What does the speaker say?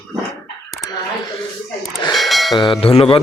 ধন্যবাদ।